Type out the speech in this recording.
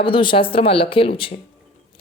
બધું શાસ્ત્રમાં લખેલું છે.